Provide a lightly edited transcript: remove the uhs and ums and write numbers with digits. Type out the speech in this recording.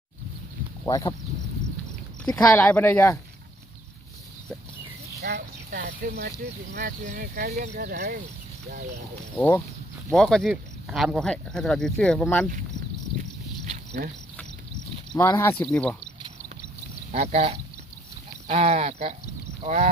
ควายครับ ที่ขายหลายปันไดยา ก็แต่ซื้อมาซื้อถึงมาซื้อให้ใครเลี้ยงเท่าไหร่ โอ้บอกก็จะถามเขาให้เขาจะซื้อประมาณ 50นี่บ่ อากะ ว่า